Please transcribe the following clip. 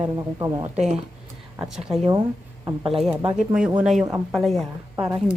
Meron akong kamote. At saka yung ampalaya. Bakit mo yung una yung ampalaya? Para hindi